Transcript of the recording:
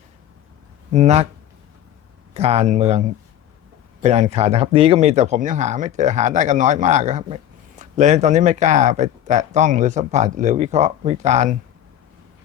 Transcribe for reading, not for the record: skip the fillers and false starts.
นัก การเมือง เป็นอันขาดนะครับ ดีก็มีแต่ผมยังหาไม่เจอหาได้ก็น้อยมากครับ เลยตอนนี้ไม่กล้าไปแตะต้องหรือสัมผัสหรือวิเคราะห์วิจารณ์